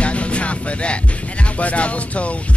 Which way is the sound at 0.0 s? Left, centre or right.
Left.